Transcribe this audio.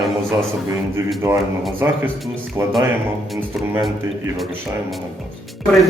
Засоби індивідуального захисту, складаємо інструменти і вирушаємо на базу.